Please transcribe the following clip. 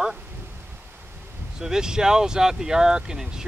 So this shallows out the arc and ensures